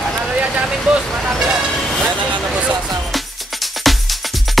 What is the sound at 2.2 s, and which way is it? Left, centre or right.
Speech, centre.